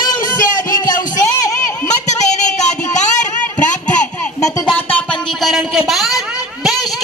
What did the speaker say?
उससे अधिक है उसे मत देने का अधिकार प्राप्त है। मतदाता पंजीकरण के बाद देश।